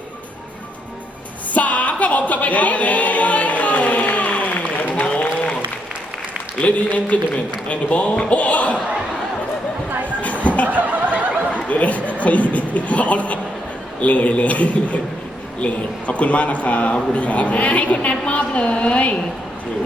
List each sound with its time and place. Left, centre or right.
1.5 s a capella: left
6.6 s a man's voice: left
10.2 s a sound: left
10.7 s snicker: right
11.5 s a sound: left
14.0 s a man's voice: left